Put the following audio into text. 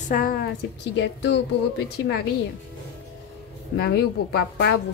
Ça, ces petits gâteaux pour vos petits maris. Mari ou pour papa, vos